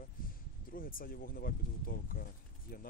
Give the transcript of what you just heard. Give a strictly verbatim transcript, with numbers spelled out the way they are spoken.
Друге — це є вогнева підготовка, є.